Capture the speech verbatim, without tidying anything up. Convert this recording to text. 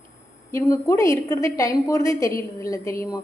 இவங்க கூட இருக்கிறதே டைம் போகிறதே தெரியறதில்ல தெரியுமா?